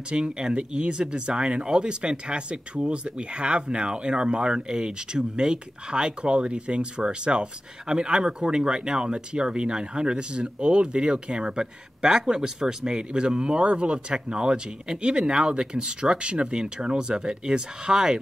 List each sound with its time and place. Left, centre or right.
0.1 s speech: centre